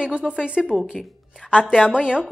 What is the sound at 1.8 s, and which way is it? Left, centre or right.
Speech, right.